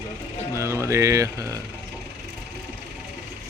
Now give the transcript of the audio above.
नर्मदे हर.